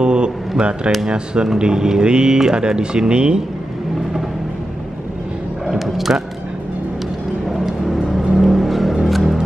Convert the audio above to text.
Baterainya sendiri ada di sini. Dibuka.